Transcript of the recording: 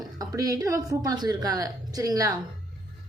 அப்படின்ட்டு நம்ம ப்ரூவ் பண்ண சொல்லியிருக்காங்க, சரிங்களா?